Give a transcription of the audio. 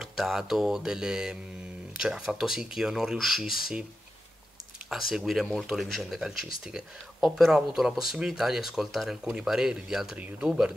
Portato delle, cioè ha fatto sì che io non riuscissi a seguire molto le vicende calcistiche. Ho però avuto la possibilità di ascoltare alcuni pareri di altri youtuber.